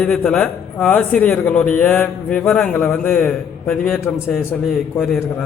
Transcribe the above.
கடிதத்தில் ஆசிரியர்களுடைய விவரங்களை வந்து பதிவேற்றம் செய்ய சொல்லி கோரியிருக்கிறார்.